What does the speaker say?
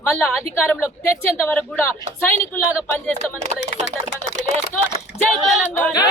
మళ్ళా అధికారంలోకి తెచ్చేంత వరకు కూడా సైనికుల్లాగా పనిచేస్తామని కూడా ఈ సందర్భంగా తెలియజేస్తూ జై తెలంగాణ.